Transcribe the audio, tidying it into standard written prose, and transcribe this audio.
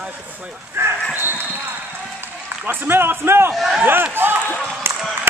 Watch the middle, watch the middle! Yes!